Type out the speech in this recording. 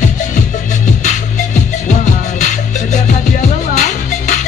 Wow, ternyata dia lelah.